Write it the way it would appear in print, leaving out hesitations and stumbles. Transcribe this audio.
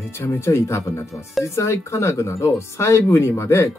めちゃめちゃいいタープになってます。自在金具など細部にまで。